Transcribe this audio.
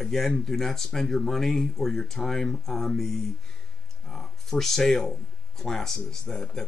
Again, do not spend your money or your time on the for sale classes that